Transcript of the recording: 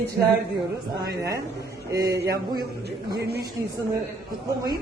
Gençler diyoruz aynen. Yani bu yıl 23 Nisan'ı kutlamayıp.